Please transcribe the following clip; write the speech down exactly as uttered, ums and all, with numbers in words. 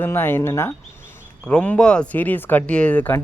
என்னென்னா ரொம்ப சீரியஸ் கட்டி.